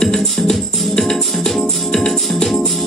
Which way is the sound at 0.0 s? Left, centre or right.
Centre.